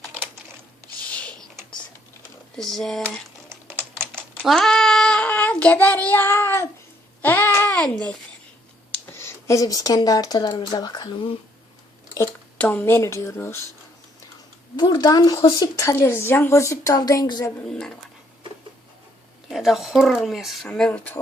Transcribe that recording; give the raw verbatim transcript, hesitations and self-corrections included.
Shit. Z. Aa, geberiyor. Aa, neyse. Neyse, biz kendi haritalarımıza bakalım. Ekto menü diyoruz. Buradan Hospital yazacağım. Hospital'da en güzel bölümler var. Ya da horror mu yazsam? Evet.